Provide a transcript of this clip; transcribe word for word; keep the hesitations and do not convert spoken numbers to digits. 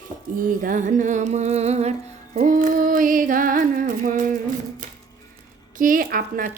এ গান আমার, ও এ গান আমার। কে আপনাকে।